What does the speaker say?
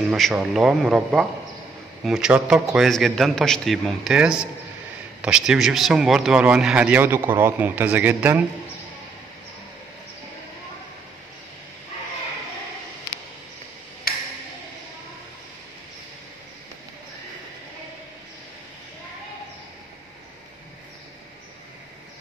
ما شاء الله، مربع ومتشطب كويس جدا، تشطيب ممتاز، تشطيب gypsum board وألوان هادية وديكورات ممتازة جدا.